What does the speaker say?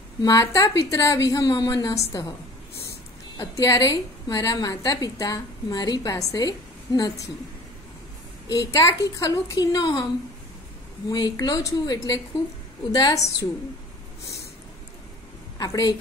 માતા પિતરાવિહ મમ ન સ્તઃ. અત્યારે મારા માતા પિતા મારી પાસે નથી. એકાકી ખલુ ખિન્નોહમ. હું એકલો છું એટલે ખૂબ ઉદાસ છું. આપણે.